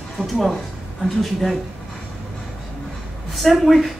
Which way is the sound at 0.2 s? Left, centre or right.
Centre.